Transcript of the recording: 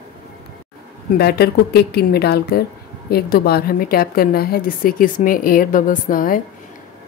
Batter को cake tin में डालकर एक दो बार हमें टैप करना है, जिससे कि इसमें एयर बबल्स ना आए।